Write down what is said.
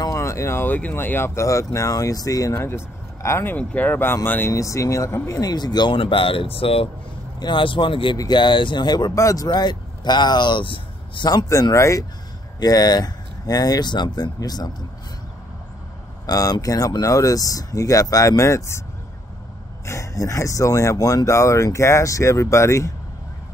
Don't want to, you know, we can let you off the hook now, you see, and I don't even care about money, and you see me, like, I'm being easygoing about it. So, you know, I just want to give you guys, you know, hey, we're buds, right? Pals. Something, right? Yeah, here's something. Here's something. Can't help but notice you got 5 minutes, and I still only have $1 in cash, everybody.